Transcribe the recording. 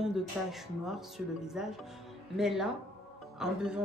De taches noires sur le visage. Mais là, en buvant